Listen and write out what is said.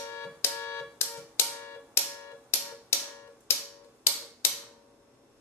(no speech)